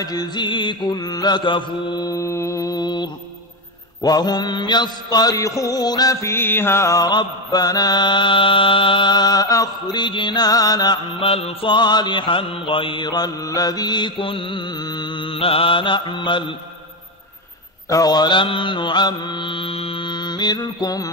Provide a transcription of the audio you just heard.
نجزي كل كفور. وهم يصطرخون فيها ربنا أخرجنا نعمل صالحا غير الذي كنا نعمل. أولم نعمركم.